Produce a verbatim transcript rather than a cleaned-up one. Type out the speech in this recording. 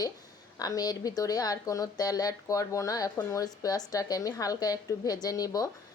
আমি এর ভিতরে আর কোনো তেল অ্যাড করব না। এখন মরিচ পেঁয়াজটাকে আমি হালকা একটু ভেজে নিব।